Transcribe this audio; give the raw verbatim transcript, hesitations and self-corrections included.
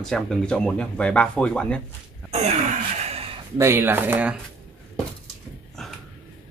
Xem từng cái chậu một nhé, về ba phôi các bạn nhé. Đây là cái.